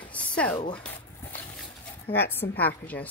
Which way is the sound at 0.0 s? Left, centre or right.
Centre.